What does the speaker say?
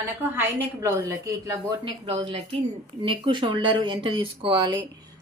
మనకు high neck బ్లౌజ్లకి, ఇట్లా boat neck బ్లౌజ్లకి neck shoulder ఎంత తీసుకోవాలి?